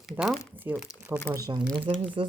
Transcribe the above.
Да? Ці побажання.